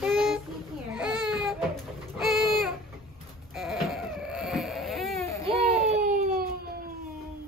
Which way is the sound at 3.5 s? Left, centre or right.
Centre.